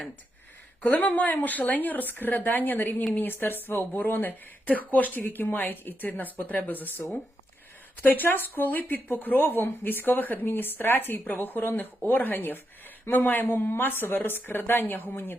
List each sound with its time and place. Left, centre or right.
0.8 s speech: left
8.0 s speech: left